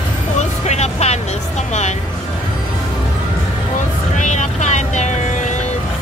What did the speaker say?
Full screen up pandas, come on. Full screen up pandas.